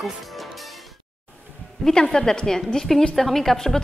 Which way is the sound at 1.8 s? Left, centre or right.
Centre.